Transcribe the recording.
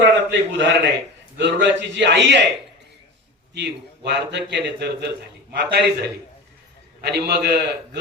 पुराणातलं एक उदाहरण आहे. गरुडाची जी आई आहे ती वार्धक्याने जर्जर झाली, म्हातारी झाली आणि मग.